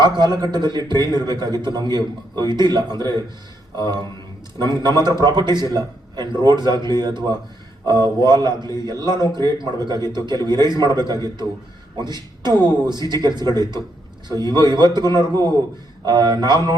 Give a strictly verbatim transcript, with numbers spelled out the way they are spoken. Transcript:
ಆ ಕಾಲಘಟ್ಟದಲ್ಲಿ ಟ್ರೈನ್ ಇರಬೇಕಾಗಿತ್ತು. ನಮಗೆ ಇದಿಲ್ಲ ಅಂದ್ರೆ ನಮ್ ನಮ್ಮ ಹತ್ರ ಪ್ರಾಪರ್ಟೀಸ್ ಇಲ್ಲ. ಅಂಡ್ ರೋಡ್ಸ್ ಆಗಲಿ ಅಥವಾ ವಾಲ್ ಆಗಲಿ ಎಲ್ಲಾನು ಕ್ರಿಯೇಟ್ ಮಾಡಬೇಕಾಗಿತ್ತು, ಕೆಲವು ಇರೈಸ್ ಮಾಡಬೇಕಾಗಿತ್ತು, ಒಂದಿಷ್ಟು ಸಿ ಜಿ ಕೆಲಸಗಳಿತ್ತು. ಸೊ ಇವ ಇವತ್ತಿಗೂ ನಾವು.